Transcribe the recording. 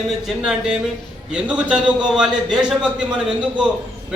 చిన్న అంటే ఏమి, ఎందుకు చదువుకోవాలి, దేశభక్తి మనం ఎందుకు.